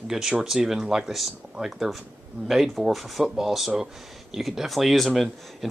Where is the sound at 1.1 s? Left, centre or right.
Centre.